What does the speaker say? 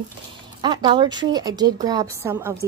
At Dollar Tree, I did grab some of the